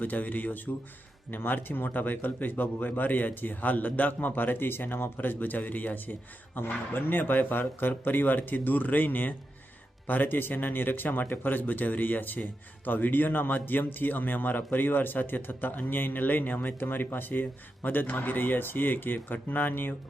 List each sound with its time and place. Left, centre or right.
0.0 s speech: left